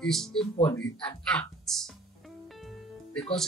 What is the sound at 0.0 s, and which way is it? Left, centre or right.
Speech, centre.